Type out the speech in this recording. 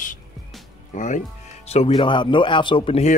All right, so we don't have no apps open here.